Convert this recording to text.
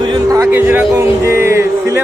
দুজন থাকে যেরকম যে।